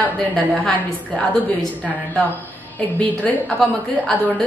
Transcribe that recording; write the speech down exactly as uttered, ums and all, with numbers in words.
ഇതുണ്ടല്ലോ hand whisk, അത് ഉപയോഗിച്ചിട്ടാണ് കേട്ടോ, എഗ് ബീറ്റർ. അപ്പൊ നമുക്ക് അതുകൊണ്ട്.